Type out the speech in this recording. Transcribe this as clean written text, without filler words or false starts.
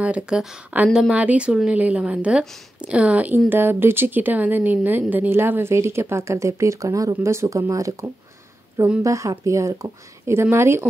இருக்குது. அந்த மாதிரி சூழ்நிலையில் வந்து இந்த பிரிட்ஜு கிட்ட வந்து நின்று இந்த நிலாவை வேடிக்கை பார்க்குறது எப்படி இருக்குன்னா ரொம்ப சுகமாக இருக்கும், ரொம்ப ஹாப்பியாக இருக்கும். இதை மாதிரி.